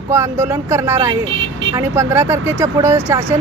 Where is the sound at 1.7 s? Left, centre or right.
Centre.